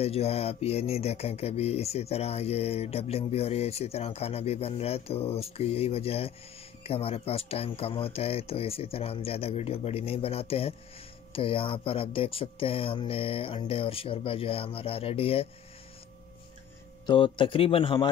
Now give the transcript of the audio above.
जो है आप ये नहीं देखें कि अभी इसी तरह ये डबलिंग भी हो रही है, इसी तरह खाना भी बन रहा है। तो उसकी यही वजह है कि हमारे पास टाइम कम होता है, तो इसी तरह हम ज़्यादा वीडियो बड़ी नहीं बनाते हैं। तो यहाँ पर आप देख सकते हैं हमने अंडे और शोरबा जो है हमारा रेडी है। तो तकरीबन हमारे।